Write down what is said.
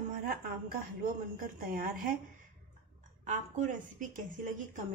हमारा आम का हलवा बनकर तैयार है। आपको रेसिपी कैसी लगी कमेंट।